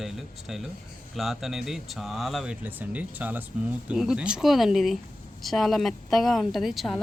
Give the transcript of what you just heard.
Style cloth అనేది చాలా weightless అండి, చాలా స్మూత్ ఉంటుంది. గుచ్చుకోదండి ఇది, చాలా మెత్తగా ఉంటుంది, చాలా.